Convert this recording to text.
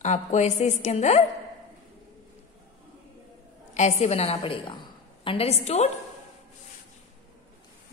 आपको ऐसे इसके अंदर ऐसे बनाना पड़ेगा। अंडरस्टूड?